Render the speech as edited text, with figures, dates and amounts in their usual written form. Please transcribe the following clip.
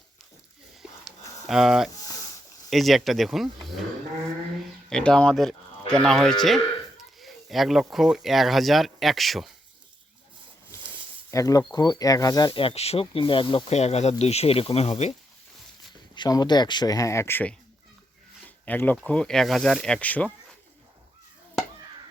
এই যে একটা দেখুন, এটা আমাদের কেনা হয়েছে 1,01,100, 1,01,100 কিংবা 1,01,200 এরকমই হবে সম্ভবত। 100, হ্যাঁ 100, 1,01,100।